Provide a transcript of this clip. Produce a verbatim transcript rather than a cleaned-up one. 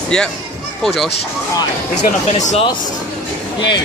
Yep. Poor Josh. Right. Who's gonna finish last? You.